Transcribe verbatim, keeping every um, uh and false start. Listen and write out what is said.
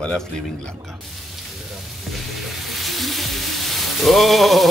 वाला Fleming lamb का। ओह।